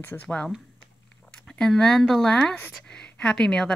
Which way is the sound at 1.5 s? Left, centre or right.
Centre.